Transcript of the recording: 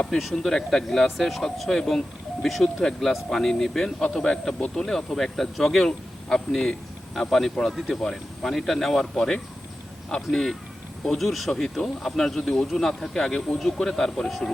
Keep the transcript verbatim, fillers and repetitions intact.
আপনি সুন্দর একটা গ্লাসে স্বচ্ছ এবং বিশুদ্ধ এক গ্লাস পানি নেবেন, অথবা একটা বোতলে অথবা একটা জগেও আপনি পানি পড়া দিতে পারেন। পানিটা নেওয়ার পরে আপনি অজুর সহিত, আপনার যদি অজু না থাকে আগে অজু করে তারপরে শুরু।